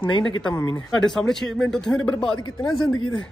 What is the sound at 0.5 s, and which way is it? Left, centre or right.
Speech, centre.